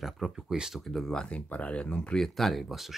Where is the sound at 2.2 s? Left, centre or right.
Centre.